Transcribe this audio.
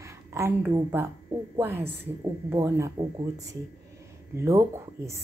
Anduba ukwazi ukubona ukuthi lokhu.